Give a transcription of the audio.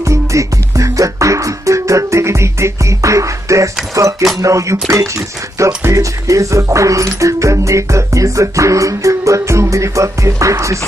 Dicky, the dicky, the diggity dicky dick that's fucking on you bitches. The bitch is a queen, the nigga is a king, but too many fucking bitches.